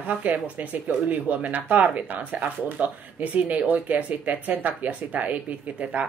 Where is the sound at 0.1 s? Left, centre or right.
Right.